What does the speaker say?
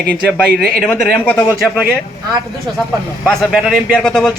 কিনছে ভাই। এটার মধ্যে র্যাম কত বলছে আপনাকে? 8 256। পাঁচ। ব্যাটারি এম্পিয়ার কত বলছে?